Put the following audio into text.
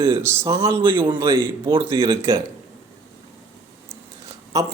சால்வை ஒன்றை போர்த்தி இருக்க.